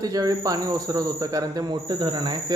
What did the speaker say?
ज्यावेळी पाणी ओसरत होतं, कारण ते मोठं धरण आहे. ते.